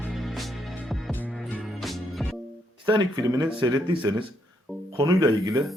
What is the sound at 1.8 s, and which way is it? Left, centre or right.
Music, centre.